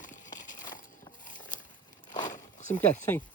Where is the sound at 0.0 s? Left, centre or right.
Left.